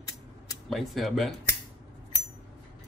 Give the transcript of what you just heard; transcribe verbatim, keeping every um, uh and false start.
Bánh xe bén.